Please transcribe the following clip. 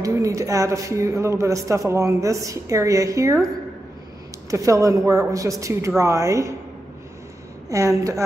I do need to add a little bit of stuff along this area here to fill in where it was just too dry. And